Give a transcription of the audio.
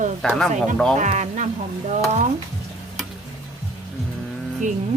ต๋าลน้ำหอมดอง ใส่น้ำตาล น้ำหอมดอง ขิง